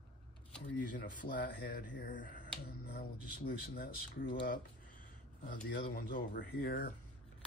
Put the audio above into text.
We're using a flathead here, and I will just loosen that screw up. The other one's over here.